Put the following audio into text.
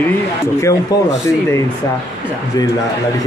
Che è un po' la tendenza della.